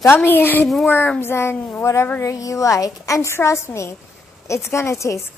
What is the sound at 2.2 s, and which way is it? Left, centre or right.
A woman's voice, left.